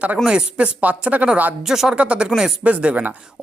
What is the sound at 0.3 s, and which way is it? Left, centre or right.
Speech, centre.